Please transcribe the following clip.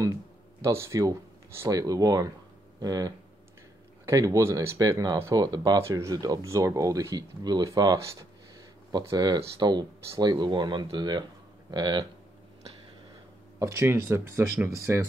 Does feel slightly warm. I kind of wasn't expecting that. I thought the batteries would absorb all the heat really fast, but it's still slightly warm under there. I've changed the position of the sensor.